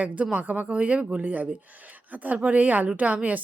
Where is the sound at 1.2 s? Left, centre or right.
Right.